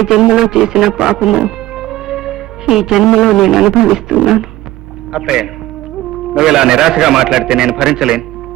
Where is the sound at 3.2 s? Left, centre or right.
Centre.